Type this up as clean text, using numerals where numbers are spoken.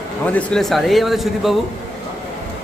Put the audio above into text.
আমাদের স্কুলের স্যার, এই আমাদের সুদীপবাবু।